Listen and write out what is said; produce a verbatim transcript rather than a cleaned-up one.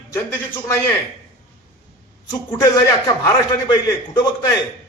जनतेची चूक नाहीये. चूक कुठे झाली अख्ख्या महाराष्ट्राने पाहिले. कुठं बघताय?